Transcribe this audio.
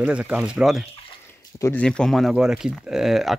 Beleza, Carlos Brother? Eu tô desenformando agora aqui a